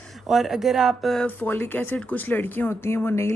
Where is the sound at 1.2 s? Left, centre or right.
Left.